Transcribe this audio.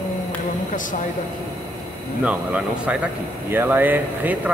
Ela nunca sai daqui. Não, ela não sai daqui. E ela é retratada.